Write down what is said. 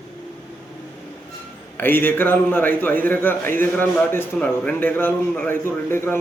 5 ఎకరాలు ఉన్న రైతు 5 ఎకరాలు నాటేస్తున్నాడు. 2 ఎకరాలు ఉన్న రైతు 2 ఎకరాలు.